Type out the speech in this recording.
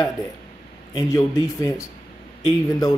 That. And your defense, even though